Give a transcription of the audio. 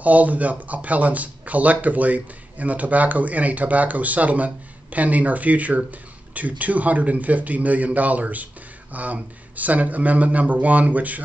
All of the appellants collectively in a tobacco settlement pending or future to $250 million. Senate Amendment Number 1, which